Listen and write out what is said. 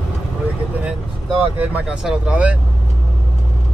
Porque necesitaba que él me alcanzara otra vez.